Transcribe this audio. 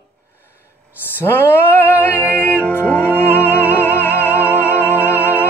Sei tu.